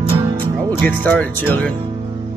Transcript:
I will get started, children.